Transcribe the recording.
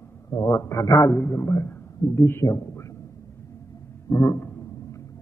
ད་དྲག་ལས་ཡིན་པ་འདི་ཤེས་དགོས་རེད།